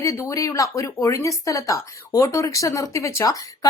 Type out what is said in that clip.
ദൂരെയുള്ള ഒരു ഒഴിഞ്ഞ സ്ഥലത്ത് ഓട്ടോറിക്ഷ നിർത്തിവെച്ച.